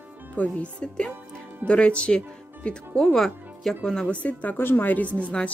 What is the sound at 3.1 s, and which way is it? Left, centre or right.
Speech, centre.